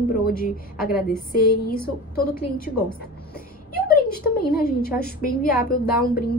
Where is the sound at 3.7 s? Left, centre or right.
Left.